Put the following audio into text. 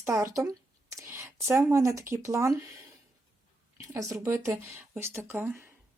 Стартом. Це в мене такий план зробити ось така.